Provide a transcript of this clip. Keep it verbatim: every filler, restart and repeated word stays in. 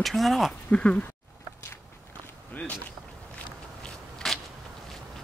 Turn that off. Mm-hmm. What is this?